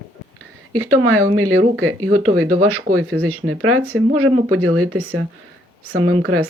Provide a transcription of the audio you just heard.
І хто має умілі руки і готовий до важкої фізичної праці, можемо поділитися самим кресленням.